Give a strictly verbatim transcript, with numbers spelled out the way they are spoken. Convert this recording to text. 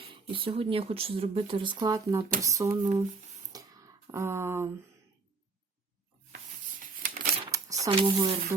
І сьогодні я хочу зробити розклад на персону а, самого.